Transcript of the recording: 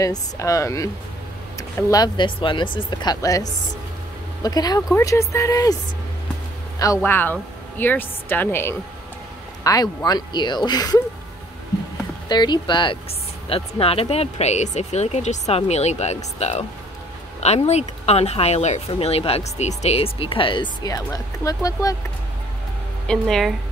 I love this one. This is the Cutlass. Look at how gorgeous that is. Oh, wow. You're stunning. I want you. 30 bucks. That's not a bad price. I feel like I just saw mealybugs though. I'm like on high alert for mealybugs these days because, yeah, look, look, look, look. In there.